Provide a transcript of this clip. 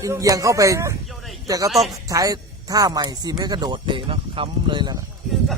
เอียงเข้าไป แต่ก็ต้องใช้ท่าใหม่สิไม่กระโดดเตะเนาะค้ำเลยแหละ